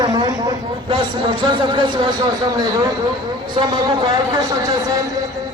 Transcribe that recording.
Plus original certificates ఇవ్వాల్సిన అవసరం లేదు. సో మాకు క్వాలిఫికేషన్ వచ్చేసి.